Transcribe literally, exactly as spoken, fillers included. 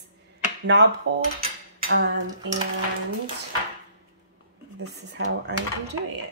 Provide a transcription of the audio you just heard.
Knob hole, um, and this is how I am doing it.